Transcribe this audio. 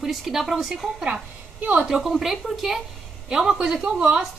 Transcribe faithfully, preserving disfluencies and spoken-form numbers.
Por isso que dá pra você comprar. E outra, eu comprei porque é uma coisa que eu gosto.